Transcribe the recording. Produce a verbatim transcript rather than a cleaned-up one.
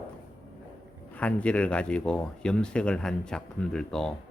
한지를 가지고 염색을 한 작품들도.